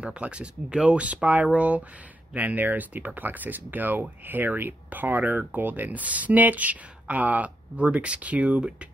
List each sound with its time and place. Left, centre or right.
0.0 s speech: right